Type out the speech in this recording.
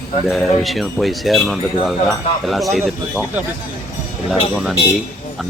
இந்த விஷயம் போய் சேரணுன்றதுக்காக தான் எல்லாம் செய்துட்ருக்கோம். எல்லாருக்கும் நன்றி.